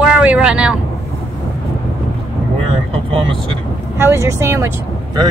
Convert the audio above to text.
Where are we right now? We're in Oklahoma City. How was your sandwich? Very